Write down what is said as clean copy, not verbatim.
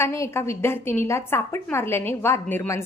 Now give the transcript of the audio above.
एका विद्यार्थिनीला चापट मारल्याने वाद निर्माण.